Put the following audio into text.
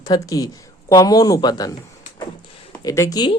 অর্থাৎ কি কমন উপাদান। এটা কি?